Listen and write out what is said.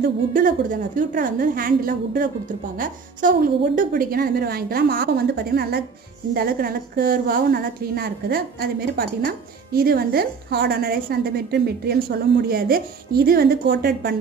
வுட்டில் கொடுத்தாங்க. ஃபியூட்டரில் வந்து ஹேண்டில் வுட்டில் கொடுத்துருப்பாங்க. ஸோ உங்களுக்கு வுட்டு பிடிக்கணும் அந்த மாதிரி வாங்கிக்கலாம். ஆப்பம் வந்து பார்த்திங்கன்னா நல்லா இந்த அளவுக்கு நல்லா கேர்வாகவும் நல்லா க்ளீனாக இருக்குது. அதுமாரி பார்த்திங்கன்னா இது வந்து ஹார்டான ரைஸ் அந்த மெட்டீரியல் சொல்ல முடியாது. இது வந்து கோட்டட்.